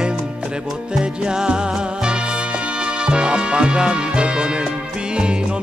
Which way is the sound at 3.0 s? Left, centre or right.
Right.